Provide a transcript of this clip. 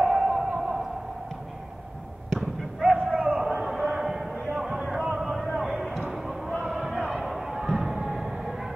Good pressure, Ella.